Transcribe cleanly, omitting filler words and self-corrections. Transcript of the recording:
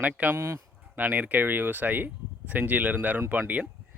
வணக்கம். நான் இயற்கை விவசாயி, செஞ்சியிலிருந்து அருண் பாண்டியன்.